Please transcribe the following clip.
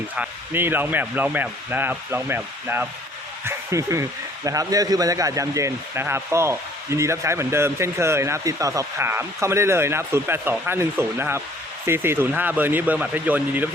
คันนี่ลองแมปลองแมปนะครับลองแมปนะครับ นะครับนี่ก็คือบรรยากาศยามเย็นนะครับ ก็ยินดีรับใช้เหมือนเดิมเช่นเคยนะครับ ติดต่อสอบถามเข้ามาได้เลยนะครับ 082510 นะครับ 4405 เบอร์นี้เบอร์หมัดเพชรยนต์ยินดีรับ